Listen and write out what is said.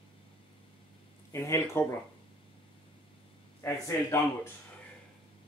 Inhale cobra. Exhale downward.